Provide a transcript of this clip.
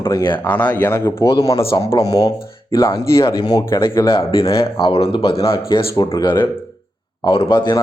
பண்ணுறீங்க, ஆனால் எனக்கு போதுமான சம்பளமோ இல்லை அங்கீகாரமோ கிடைக்கல அப்படின்னு அவர் வந்து பார்த்தீங்கன்னா கேஸ் போட்டிருக்காரு. அவர் பார்த்தீங்கன்னா.